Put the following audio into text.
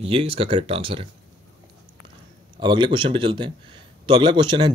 ये इसका correct answer है। अब अगले क्वेश्चन पे चलते हैं। तो अगला क्वेश्चन है,